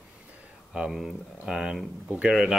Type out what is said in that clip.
And Bulgaria now.